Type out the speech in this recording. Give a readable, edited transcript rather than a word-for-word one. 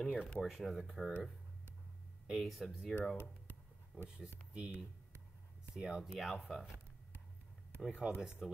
Linear portion of the curve, A sub 0, which is dCl d alpha. And we call this the